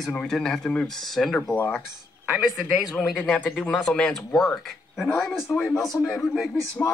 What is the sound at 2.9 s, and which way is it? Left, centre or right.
Speech, centre.